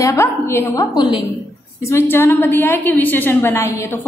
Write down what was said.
अध्यापक, ये हुआ पुल्लिंग। इसमें च नंबर दिया है कि विशेषण बनाइए, तो।